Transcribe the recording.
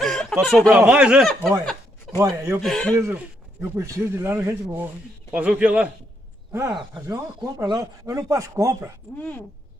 Pra sobrar mais, né? Olha, eu preciso ir lá no Gente Boa. Fazer o que lá? Ah, fazer uma compra lá. Eu não faço compra.